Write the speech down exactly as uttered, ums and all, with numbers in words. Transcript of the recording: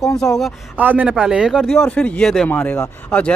कौन सा होगा। आदमी ने पहले ये कर दिया और फिर ये दे मारेगा। और।